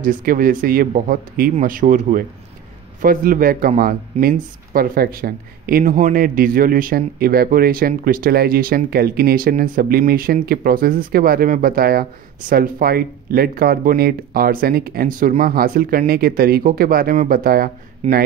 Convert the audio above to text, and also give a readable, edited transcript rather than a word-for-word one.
जिसके वजह से ये बहुत ही मशहूर हुए। फजल व कमाल मीन्स परफेक्शन। इन्होंने dissolution, evaporation, crystallization, calcination and sublimation के प्रोसेसेस के बारे में बताया। Sulphite, lead carbonate, arsenic and सुरमा हासिल करने के तरीकों के बारे में बताया।